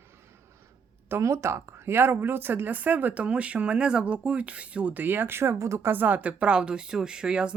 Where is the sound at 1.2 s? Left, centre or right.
Right.